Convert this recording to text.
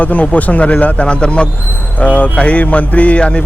उपोषण झालेलं. त्यानंतर मग काही मंत्री आणि